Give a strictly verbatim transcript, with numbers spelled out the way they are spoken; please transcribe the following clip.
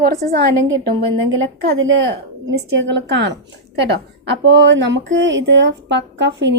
കുറച്ച് സാധനം കിട്ടുമ്പോൾ എന്തെങ്കിലുമൊക്കെ അതിൽ മിസ്റ്റേക്കുകൾ കാണും കേട്ടോ. അപ്പോൾ നമുക്ക് ഇത് പക്ക ഫിനി.